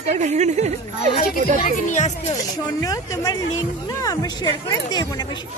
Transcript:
নিয়ে আসতে হবে। শোনো, তোমার লিঙ্ক না আমরা শেয়ার করে দেবো না বেশি।